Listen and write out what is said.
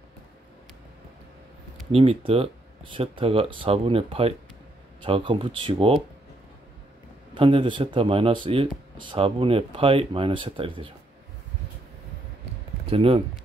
Limit 세타가 4분의 파이 자각한 붙이고 탄젠트 세타 마이너스 1 4분의 파이 마이너스 세타 이렇게 되죠. 저는.